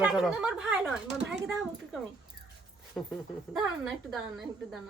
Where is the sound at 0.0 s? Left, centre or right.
Centre.